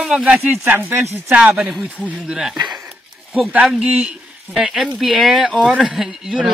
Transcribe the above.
Magasi changpel si cha bani hui thu hing duna. Koktanggi MPA or.